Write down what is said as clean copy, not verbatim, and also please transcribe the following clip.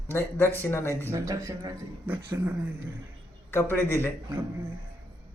नाही, दक्षिणा नाही दिली. दक्षिणा दिली. दक्षिणा नाही दिली. कपडे दिले. कपडे.